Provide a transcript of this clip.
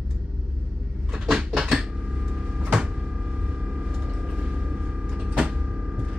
(no speech)